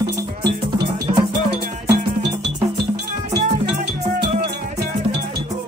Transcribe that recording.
(no speech)